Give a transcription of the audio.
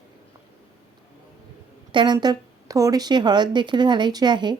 त्यानंतर थोडीशी हळद देखील घालायची आहे.